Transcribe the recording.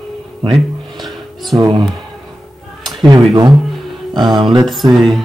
right? So here we go. Let's say